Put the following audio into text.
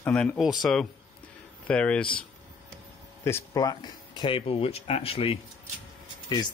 And then also there is this black cable, which actually is